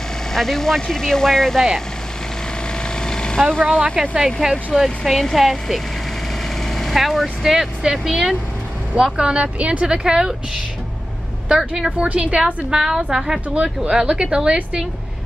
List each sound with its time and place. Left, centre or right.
0.3 s speech: centre
3.0 s vehicle: centre
4.4 s speech: centre
4.8 s speech: centre
6.9 s a woman's voice: centre
8.9 s speech: centre
11.4 s a woman's voice: centre
12.1 s speech: right
12.7 s a woman's voice: centre